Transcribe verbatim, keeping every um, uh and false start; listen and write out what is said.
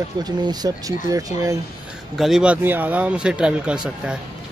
कुछ नहीं, सब चीप रेट्स में, गरीब आदमी आराम से ट्रैवल कर सकता है।